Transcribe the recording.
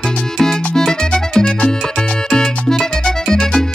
(no speech)